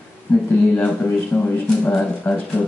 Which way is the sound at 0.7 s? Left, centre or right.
Left.